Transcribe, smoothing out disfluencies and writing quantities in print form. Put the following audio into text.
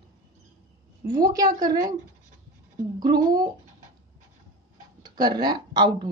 वो क्या कर रहे हैं, ग्रो कर रहा है।